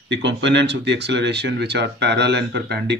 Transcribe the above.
The components of the acceleration, which are parallel and perpendicular.